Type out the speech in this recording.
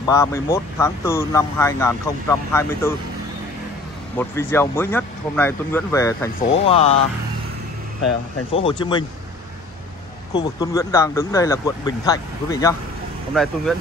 31 tháng 4 năm 2024. Một video mới nhất, hôm nay Tuấn Nguyễn về thành phố Hồ Chí Minh. Khu vực Tuấn Nguyễn đang đứng đây là quận Bình Thạnh quý vị nhá. Hôm nay Tuấn Nguyễn